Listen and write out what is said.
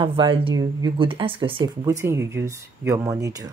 Value, you could ask yourself wetin you use your money do.